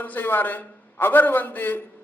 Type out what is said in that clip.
செய்வாரு? அவர் வந்து